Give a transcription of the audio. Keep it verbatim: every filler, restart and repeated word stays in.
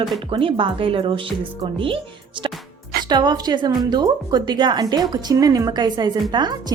పెట్టుకొని బాగా ఇలా రోస్ట్ చేసేసుకోండి. స్టవ్ ఆఫ్ చేసే ముందు కొద్దిగా, అంటే ఒక చిన్న నిమ్మకాయ సైజ్ అంతా.